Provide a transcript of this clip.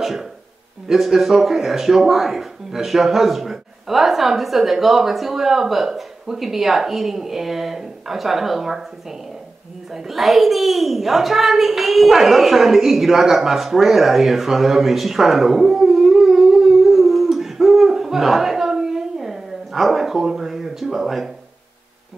Her. It's okay. That's your wife. That's your husband. A lot of times this doesn't go over too well, but we could be out eating and I'm trying to hold Marcus's hand. He's like, lady, I'm trying to eat. Right, I'm trying to eat. You know, I got my spread out here in front of me. And she's trying to, ooh, ooh, no. But I like holding your hand. I like holding my hand too. I like.